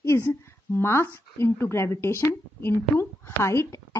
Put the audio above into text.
Is mass into gravitation into height.